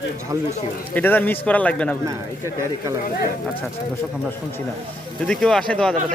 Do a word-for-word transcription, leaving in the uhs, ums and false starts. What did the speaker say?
ঝাল বেশি হবে। এটা তার মিস করা লাগবে না। না, এটা ডাইরেক্ট কালার করতে হবে। আচ্ছা আচ্ছা, দর্শক আমরা শুনছিলাম, যদি কেউ আসে দেওয়া যাবে।